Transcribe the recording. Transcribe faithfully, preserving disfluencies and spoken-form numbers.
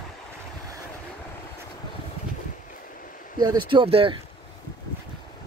Yeah, there's two up there.